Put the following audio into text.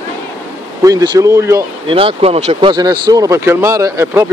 15 luglio, in acqua non c'è quasi nessuno perché il mare è proprio